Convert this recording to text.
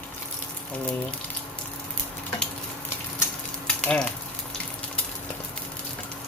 ตรงนี้